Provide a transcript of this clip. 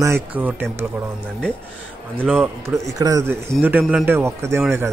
Vinayak temple కూడా ఉందండి. అందులో ఇప్పుడు ఇక్కడ హిందూ టెంపుల్ అంటే ఒక్క దేవుడే కాదు.